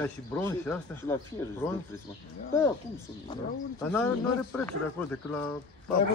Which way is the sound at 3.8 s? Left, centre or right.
Centre.